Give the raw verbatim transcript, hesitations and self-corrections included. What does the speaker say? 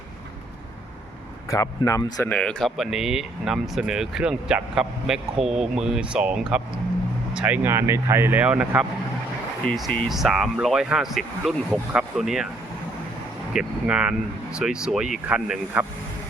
ครับนำเสนอครับวันนี้นำเสนอเครื่องจักรครับแมคโครมือสองครับ ใช้งานในไทยแล้วนะครับ พี ซี สามร้อยห้าสิบ รุ่น หก ครับตัวเนี้ย เก็บงานสวยๆอีกคันหนึ่งครับ